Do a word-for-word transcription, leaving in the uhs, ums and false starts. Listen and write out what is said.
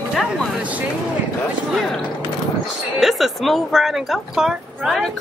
That one. Yeah. This is a smooth riding golf cart. Right?